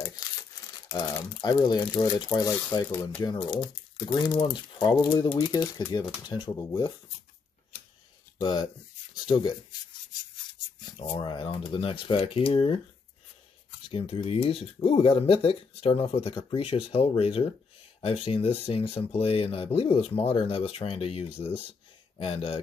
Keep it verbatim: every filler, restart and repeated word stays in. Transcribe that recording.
Um, I really enjoy the Twilight Cycle in general. The green one's probably the weakest because you have a potential to whiff, but still good. All right, on to the next pack here. Skim through these. Ooh, we got a mythic, starting off with a Capricious Hellraiser. I've seen this seeing some play, and I believe it was Modern that was trying to use this, and uh,